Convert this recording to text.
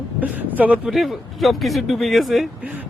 জগৎপুরে সবকিছু ডুবে গেছে।